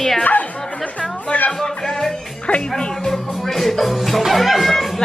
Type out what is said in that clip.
Yeah, up in the house. Crazy.